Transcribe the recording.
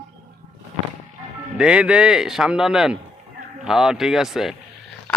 দে দে, সামনে নেন। হ্যাঁ, ঠিক আছে।